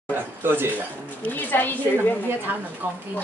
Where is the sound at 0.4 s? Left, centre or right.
Right.